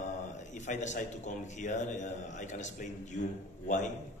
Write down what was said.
If I decide to come here, I can explain you why.